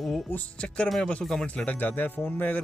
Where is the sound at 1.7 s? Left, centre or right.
Left.